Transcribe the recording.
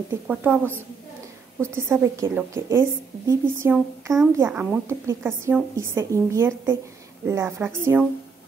24avos. Usted sabe que lo que es división cambia a multiplicación y se invierte la fracción.